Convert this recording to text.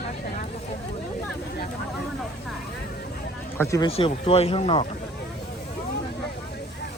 เขาจะไปซื้อบักจ้วยข้างนอก